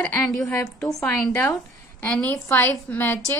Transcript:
And you have to find out any 5 matches.